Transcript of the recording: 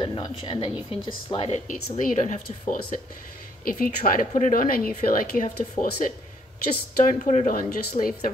The notch, and then you can just slide it easily. You don't have to force it. If you try to put it on and you feel like you have to force it, just don't put it on. Just leave the